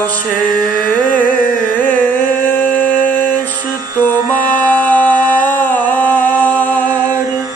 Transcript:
শেষ তোমার।